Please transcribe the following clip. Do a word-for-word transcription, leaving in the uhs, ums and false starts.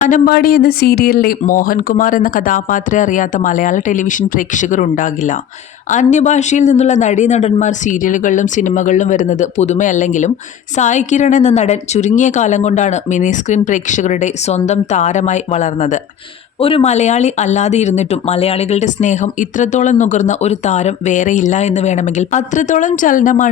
വാനമ്പാടി എന്ന സീരിയലിലെ മോഹൻകുമാർ എന്ന കഥാപാത്രത്തെ അറിയാത്ത മലയാള ടെലിവിഷൻ പ്രേക്ഷകർ ഉണ്ടാകില്ല. അന്യഭാഷയിൽ നിന്നുള്ള നടീനടന്മാർ സീരിയലുകളിലും സിനിമകളിലും വരുന്നത് പുതുമയല്ലെങ്കിലും സായി കിരൺ എന്ന നടൻ ചുരുങ്ങിയ കാലം കൊണ്ടാണ് മിനി സ്ക്രീൻ പ്രേക്ഷകരുടെ സ്വന്തം താരമായി വളർന്നത്. ഒരു മലയാളി അല്ലാതെ ഇരുന്നിട്ടും മലയാളികളുടെ സ്നേഹം ഇത്രത്തോളം നുകർന്ന ഒരു താരം വേറെയില്ല എന്ന് വേണമെങ്കിൽ അത്രത്തോളം ചലനമാണ്.